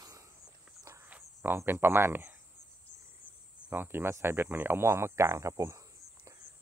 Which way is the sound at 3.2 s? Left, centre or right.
Left.